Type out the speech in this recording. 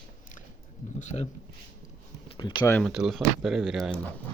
Ну все. Включаємо телефон, перевіряємо.